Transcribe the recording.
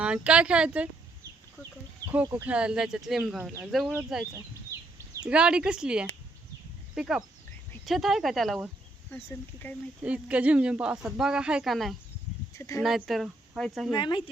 आणि काय खेळायचंय? खो खो खेळायला जायचं लिमगावला, जवळच जायचं. गाडी कसली आहे? पिकअप. छत आहे का त्याला वर? असेल की, काय माहिती. इतक्या झिमझिम पावसात बघा आहे का नाही, नाहीतर व्हायचं हे. नाही माहिती.